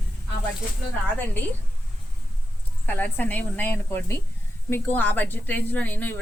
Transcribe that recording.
ఆ బడ్జెట్లో రాదండి. కలర్స్ అనేవి ఉన్నాయనుకోండి, మీకు ఆ బడ్జెట్ రేంజ్లో నేను.